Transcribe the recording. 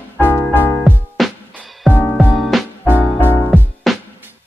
(no speech)